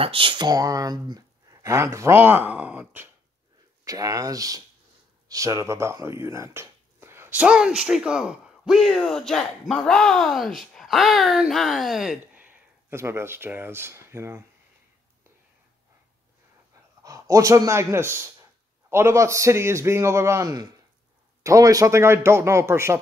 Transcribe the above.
Transform and roll out. Jazz, set up a battle unit. Sunstreaker, Wheeljack, Mirage, Ironhide. That's my best Jazz, you know. Ultra Magnus, Autobot City is being overrun. Tell me something I don't know, Percepticon.